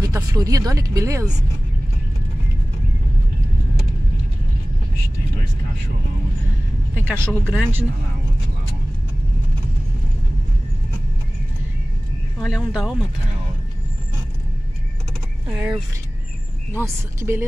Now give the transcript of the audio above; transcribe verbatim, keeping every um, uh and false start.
Tá florido, olha que beleza. Ixi, tem dois cachorrão ali. Tem cachorro grande, né? Olha lá, outro lá, ó. Olha, um dálmata. É, ó. A árvore. Nossa, que beleza.